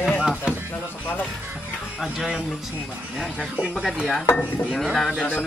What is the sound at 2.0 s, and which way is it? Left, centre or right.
Speech, centre.